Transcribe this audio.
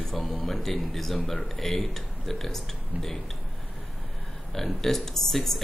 Reform movement in December 8, the test date. And test 6.